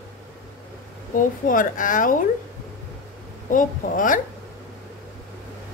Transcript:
O for owl, O for.